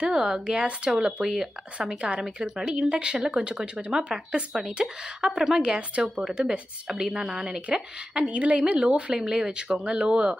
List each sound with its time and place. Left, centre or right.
0.0 s a woman's voice: centre
2.0 s a woman's voice: centre
5.8 s speech: right
6.2 s a woman's voice: centre